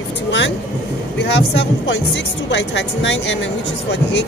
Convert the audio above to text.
51. We have 7.62 by 39 mm, which is for the.